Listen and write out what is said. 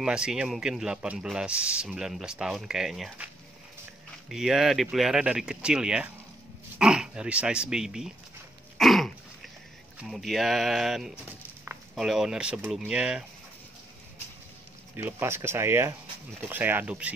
Masihnya mungkin 18-19 tahun kayaknya. Dia dipelihara dari kecil ya, dari size baby. Kemudian oleh owner sebelumnya dilepas ke saya untuk saya adopsi.